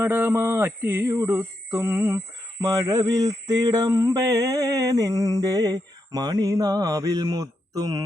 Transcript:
മാറ്റിയുടുത്തും മഴവിൽ തിടമ്പേ നിന്റെ മണിനാവിൽ മുത്തും.